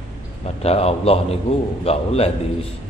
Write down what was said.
Padahal Allah niku enggak oleh di.